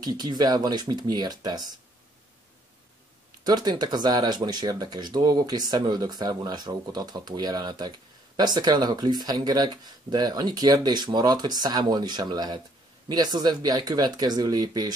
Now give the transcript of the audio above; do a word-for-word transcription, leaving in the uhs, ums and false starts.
Ki kivel van és mit miért tesz. Történtek a zárásban is érdekes dolgok és szemöldök felvonásra okot adható jelenetek. Persze kellenek a cliffhangerek, de annyi kérdés marad, hogy számolni sem lehet. Mi lesz az ef bé i következő lépése?